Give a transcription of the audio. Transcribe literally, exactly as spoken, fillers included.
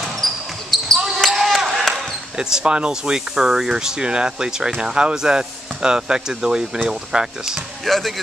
It's finals week for your student athletes right now. How has that uh, affected the way you've been able to practice? Yeah, I think.